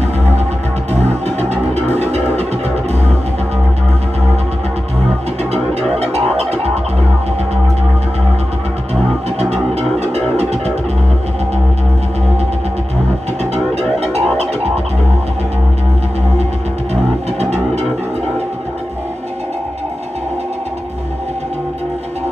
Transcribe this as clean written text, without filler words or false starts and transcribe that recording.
(no speech)